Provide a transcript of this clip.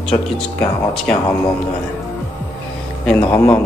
Cho'tki chiqqan, ochgan hammomni mana. Endi hammom.